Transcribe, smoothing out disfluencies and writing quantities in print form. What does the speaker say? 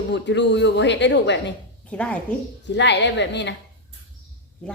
บูดจุลูอยู่บ่เฮ็ดได้ถูกแบบนี้ ขี้ได้ติ ขี้ไล่ได้แบบนี้นะ ขี้ไ